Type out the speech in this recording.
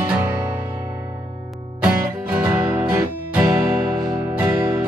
(no speech)